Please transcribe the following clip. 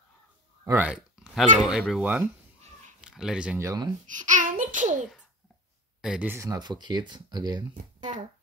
All right. Hello, everyone, ladies and gentlemen. And the kids. Hey, this is not for kids again. Oh.